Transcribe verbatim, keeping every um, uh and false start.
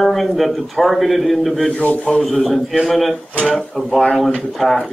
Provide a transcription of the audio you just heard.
Determine that the targeted individual poses an imminent threat of violent attack.